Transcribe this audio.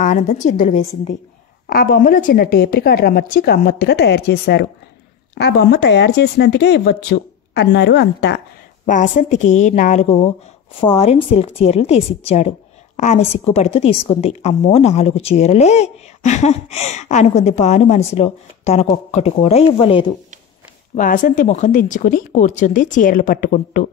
ఆనందం చిందులు వేసింది. ఆ బొమ్మలో చిన్న టేప్ రికార్డర్ అమర్చి గమ్మత్తుగా తయారు చేశారు. ఆ బొమ్మ తయారు చేసినందుకే ఇవ్వచ్చు అన్నారు అంతా. వాసంతికి 4 ఫారిన్ సిల్క్ చీరలు తీసిచ్చాడు. ఆమె సిగ్గుపడుతూ తీసుకుంది. అమ్మో, 4 చీరలే అనుకుంది భాను మనసులో. తనకొక్కటి కూడా ఇవ్వలేదు. వాసంతి ముఖం దించుకుని కూర్చుంది చీరలు పట్టుకుంటూ.